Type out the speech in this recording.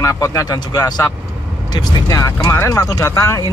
Knalpotnya dan juga asap dipsticknya. Kemarin waktu datang